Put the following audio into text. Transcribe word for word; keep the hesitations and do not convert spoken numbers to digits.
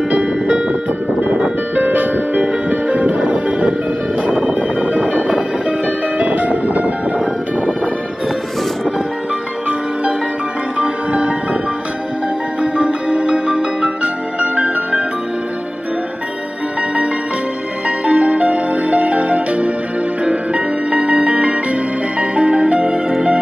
(no speech)